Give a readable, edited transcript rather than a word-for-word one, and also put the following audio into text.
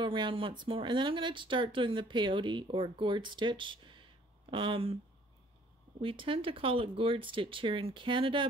Around once more, and then I'm going to start doing the peyote or gourd stitch. We tend to call it gourd stitch here in Canada,